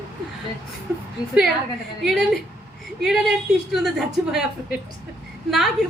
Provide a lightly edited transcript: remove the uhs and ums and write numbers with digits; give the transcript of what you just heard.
ఈడనే ఈడనే ఇష్టం చచ్చిపోయా ఫ్రెండ్స్. నాకు.